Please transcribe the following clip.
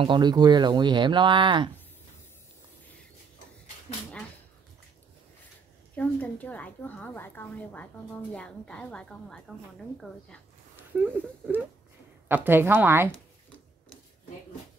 Con đi khuya là nguy hiểm lắm á. Dạ. Chú không tin chú lại chú hỏi vợ con đi, vợ con già con kể vợ con còn đứng cười kìa. Gặp thiệt hả ngoại?